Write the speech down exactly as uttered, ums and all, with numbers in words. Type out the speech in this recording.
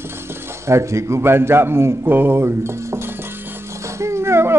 Adikku pancak muka.